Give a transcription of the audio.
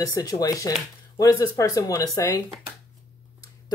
This situation. What does this person want to say?